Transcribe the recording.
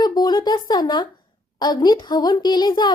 बोलत असताना अग्नीत हवन केले जावे.